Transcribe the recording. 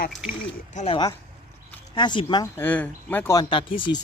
ตัดที่เท่าไหร่วะ50มั้งเออ เมื่อก่อนตัดที่